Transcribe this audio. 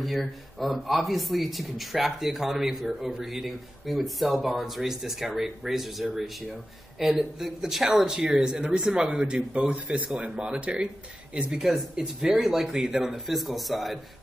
Here. Obviously, to contract the economy, if we were overheating, we would sell bonds, raise discount rate, raise reserve ratio. And the challenge here is, and the reason why we would do both fiscal and monetary, is because it's very likely that on the fiscal side,